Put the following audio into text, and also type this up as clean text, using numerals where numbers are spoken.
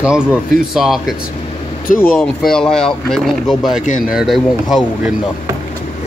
Comes with a few sockets. Two of them fell out and they won't go back in there. They won't hold in the